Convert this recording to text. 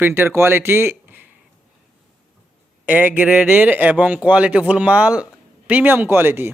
প্রিন্টের কোয়ালিটি এ গ্রেডের এবং কোয়ালিটিফুল মাল, প্রিমিয়াম কোয়ালিটি।